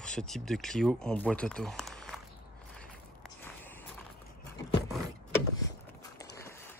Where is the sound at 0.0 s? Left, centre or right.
Centre.